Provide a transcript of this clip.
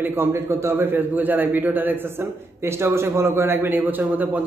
Complete করতে হবে। ফেসবুকে যারা এই ভিডিওটা দেখতেছেন পেজটা অবশ্যই ফলো করে রাখবেন। এই বছরের মধ্যে।